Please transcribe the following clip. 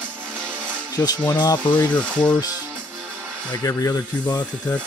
Just one operator, of course, like every other two-box detector.